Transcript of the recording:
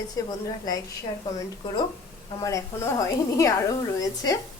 বন্ধুরা like share comment করো, আমার এখনও হয়নি, আরও রয়েছে।